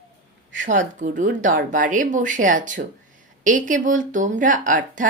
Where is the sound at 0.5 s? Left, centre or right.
Right.